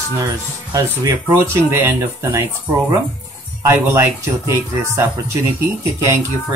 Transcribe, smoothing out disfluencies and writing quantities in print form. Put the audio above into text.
Listeners, as we are approaching the end of tonight's program, I would like to take this opportunity to thank you for